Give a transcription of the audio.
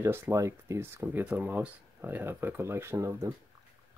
Just like these computer mouse, I have a collection of them.